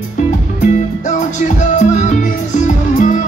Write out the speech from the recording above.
Don't you know I miss you more?